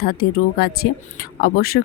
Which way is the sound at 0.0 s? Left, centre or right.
Left.